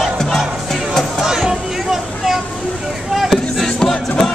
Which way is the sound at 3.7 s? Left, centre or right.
Centre.